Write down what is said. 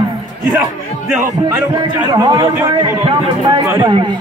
Yeah, no, I don't know what he'll do if you hold on to them horns, buddy.